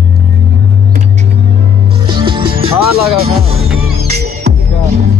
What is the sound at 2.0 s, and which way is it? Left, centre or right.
Music, centre.